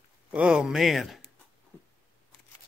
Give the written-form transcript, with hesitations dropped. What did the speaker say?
Oh, man.